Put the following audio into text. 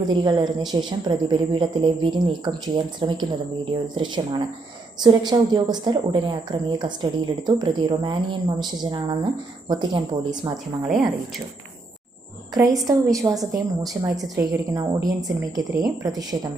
മെഴുകുതിരികൾ എറിഞ്ഞ ശേഷം പ്രതി ബലിപീഠത്തിലെ വിരി നീക്കം ചെയ്യാൻ ശ്രമിക്കുന്നതും വീഡിയോയിൽ ദൃശ്യമാണ്. സുരക്ഷാ ഉദ്യോഗസ്ഥർ ഉടനെ അക്രമിയെ കസ്റ്റഡിയിലെടുത്തു. പ്രതി റൊമാനിയൻ വംശജനാണെന്ന് വത്തിക്കാൻ പോലീസ് മാധ്യമങ്ങളെ അറിയിച്ചു. ക്രൈസ്തവ വിശ്വാസത്തെ മോശമായി ചിത്രീകരിക്കുന്ന ഒടിയൻ സിനിമയ്ക്കെതിരെ പ്രതിഷേധം.